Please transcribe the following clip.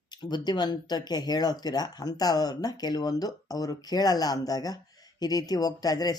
ಬುದ್ಧಿವಂತಿಕೆ ಹೇಳೋಗ್ತೀರ ಅಂಥವ್ರನ್ನ ಕೆಲವೊಂದು ಅವರು ಕೇಳಲ್ಲ ಅಂದಾಗ ಈ ರೀತಿ ಹೋಗ್ತಾಯಿದ್ರೆ.